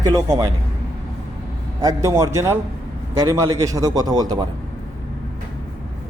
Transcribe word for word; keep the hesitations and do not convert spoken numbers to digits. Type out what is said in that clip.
Kilo কমায়নি, একদম original. গাড়ি মালিকের সাথেও কথা বলতে পারেন।